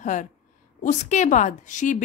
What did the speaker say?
हर। उसके बाद शी।